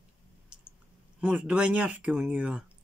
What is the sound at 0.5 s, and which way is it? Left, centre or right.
Clicking, centre.